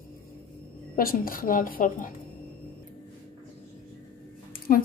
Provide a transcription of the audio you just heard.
باش ندخلها الفران.